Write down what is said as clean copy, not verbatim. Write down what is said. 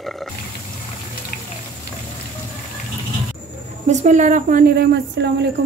बिस्मिल्लाहिर्रहमानिर्रहीम। अस्सलाम वालेकुम।